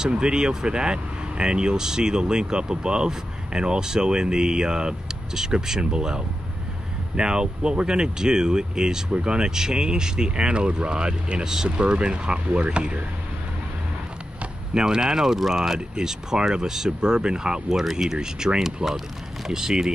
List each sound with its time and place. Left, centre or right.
0.1 s speech: right
11.4 s speech: centre
11.7 s speech: right
14.7 s speech: centre